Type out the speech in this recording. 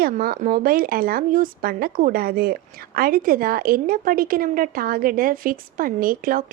Mobile அலாம் use பண்ணக்கூடாது. அடுத்ததாக என்ன படிக்கணுன்ற டார்கெட்டை ஃபிக்ஸ் பண்ணி கிளாக்.